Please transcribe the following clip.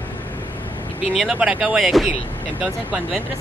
Viniendo para acá a Guayaquil. Entonces cuando entres